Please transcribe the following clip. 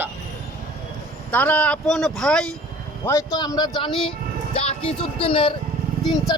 তারা আপন ভাই, হয়তো আমরা জানি যে আকিজউদ্দিনের 3-4।